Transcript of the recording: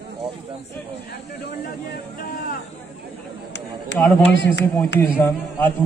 4 বল শেষে 35 রান আর।